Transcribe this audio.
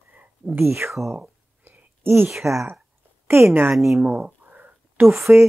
Dijo: Hija, ten ánimo, tu fe